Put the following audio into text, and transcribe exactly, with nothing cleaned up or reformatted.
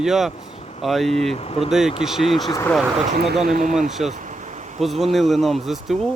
Я, а й про деякі ще інші справи. Так що на даний момент зараз позвонили нам з С Т О.